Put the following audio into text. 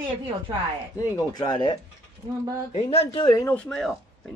See if he'll try it. He ain't gonna try that. You want a bug? Ain't nothing to it. Ain't no smell. Ain't